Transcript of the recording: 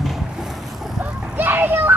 There you